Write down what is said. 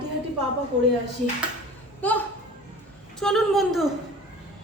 হাঁটি পা পা করে আসি। তো চলুন বন্ধু।